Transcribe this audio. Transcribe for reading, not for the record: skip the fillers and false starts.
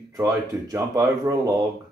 Tried to jump over a log.